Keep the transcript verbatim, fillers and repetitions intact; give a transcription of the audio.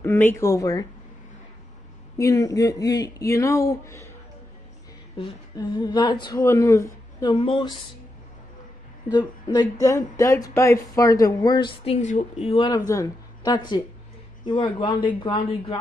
Makeover. You, you, you, you know, that's one of the most, the, like, that, that's by far the worst things you, you would have done. That's it. You are grounded, grounded, grounded.